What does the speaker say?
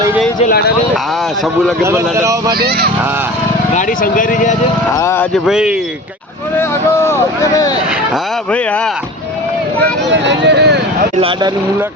લઈ જઈએ છે લાડાને? હા, સબુ લગ્નમાં. લગ્ન કરાવવા માટે. હા. ગાડી શણગારી છે આજે. હા, આજે ભાઈ. હા ભાઈ, હા, લાડાની મુલાકાત.